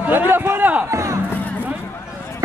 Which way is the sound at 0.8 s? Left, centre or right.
Right.